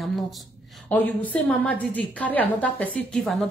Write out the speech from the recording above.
Am not. Or you will say Mama Didi carry another person, give another.